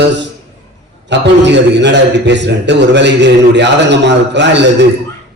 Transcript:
தப்பா நினச்சிக்காதீங்க, என்னடா இப்படி பேசுறேன்ட்டு. ஒருவேளை இது என்னுடைய ஆதங்கமாக இருக்கலாம், இல்லை இது.